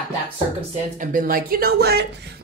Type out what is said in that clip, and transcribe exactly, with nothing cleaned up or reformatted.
That circumstance and been like, you know what?